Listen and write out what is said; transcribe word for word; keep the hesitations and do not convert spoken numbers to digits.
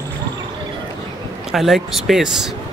I like space.